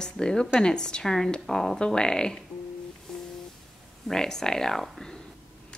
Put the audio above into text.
Loop, and it's turned all the way right side out.